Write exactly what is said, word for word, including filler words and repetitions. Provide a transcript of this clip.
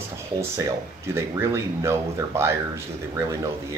To wholesale, do they really know their buyers? Do they really know the